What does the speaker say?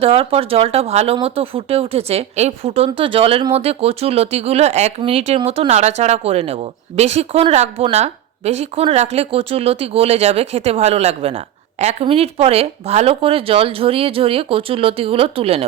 দেওয়ার পর জলটা ভালো মতো ফুটে উঠেছে। এই ফুটন্ত জলের মধ্যে কচু লতিগুলো 1 মিনিটের মতো নাড়াচাড়া করে নেব। বেশিক্ষণ রাখবো না, বেশিক্ষণ রাখলে কচুর লতি গলে যাবে, খেতে ভালো লাগবে না। 1 মিনিট পরে ভালো করে জল ঝরিয়ে ঝরিয়ে কচুর লতিগুলো তুলে নেব।